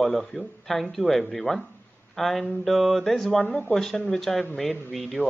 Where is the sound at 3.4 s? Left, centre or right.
Left.